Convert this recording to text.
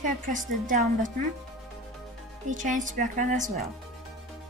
If I press the down button, he changed background as well.